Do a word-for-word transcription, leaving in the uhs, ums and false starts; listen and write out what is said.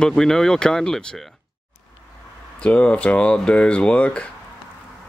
But we know your kind lives here. So, after a hard day's work,